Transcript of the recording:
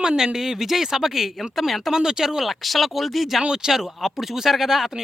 మంది అండి విజయ్ సభకి ఎంతమంది వచ్చారు, లక్షల కొలది జనం వచ్చారు. అప్పుడు చూశారు కదా అతని.